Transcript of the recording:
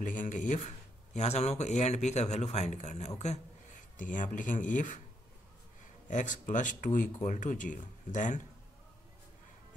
लिखेंगे इफ़, यहाँ से हम लोग को A and B का वैल्यू फाइंड करना है। ओके, देखिए यहाँ पे लिखेंगे if x plus 2 equal to 0 then।